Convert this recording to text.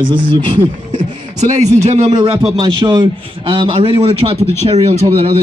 This is your cue. So, ladies and gentlemen, I'm going to wrap up my show. I really want to try to put the cherry on top of that other.